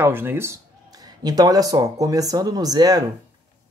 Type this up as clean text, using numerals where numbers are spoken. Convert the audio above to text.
Não é isso? Então, olha só, começando no zero,